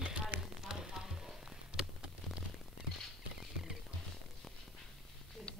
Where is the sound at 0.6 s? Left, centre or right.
Centre.